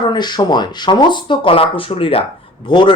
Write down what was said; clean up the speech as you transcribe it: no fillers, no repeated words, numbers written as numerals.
সময় সমস্ত কলাকুশলীরা ভোর।